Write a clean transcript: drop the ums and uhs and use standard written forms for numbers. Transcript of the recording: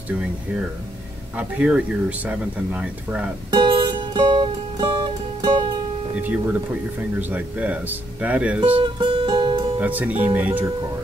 Doing here. Up here at your 7th and 9th fret, if you were to put your fingers like this, that's an E major chord.